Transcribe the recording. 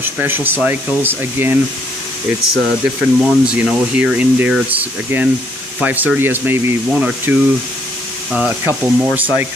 Special cycles, again, it's different ones, you know, here, in there. It's, again, 530 has maybe one or two, a couple more cycles.